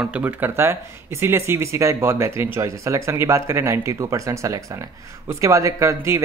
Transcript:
Contribute करता है, इसीलिए CVC का एक बहुत बेहतरीन चॉइस है। सिलेक्शन की बात करें 92% सिलेक्शन है। उसके बाद एक क्रांति।